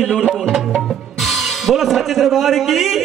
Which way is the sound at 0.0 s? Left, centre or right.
Centre.